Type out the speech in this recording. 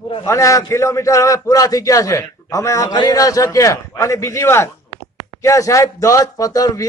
અને આ કિલોમીટર હવે પૂરા થઈ ગયા છે, અમે આ કરી ના શકીએ. અને બીજી વાત કે સાહેબ, 10, 15, 20.